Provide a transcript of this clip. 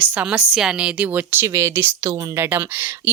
సమస్య అనేది వచ్చి వేధిస్తూ ఉండడం.